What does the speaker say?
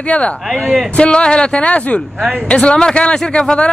Si loo helo tanaasul, islamarkaana shirka.